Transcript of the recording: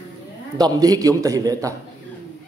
Dam di hi kium ta hi ve ta.